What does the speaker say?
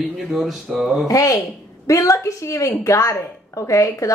Eating your daughter's stuff. Hey, be lucky she even got it, okay? Because